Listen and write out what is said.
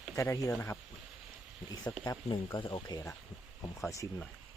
ใกล้ได้ที่แล้วนะครับ อีกสักแป๊บหนึ่งก็จะโอเคละ ผมขอชิมหน่อย